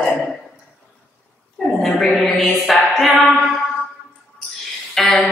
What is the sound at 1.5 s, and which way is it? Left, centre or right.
A woman's voice, centre.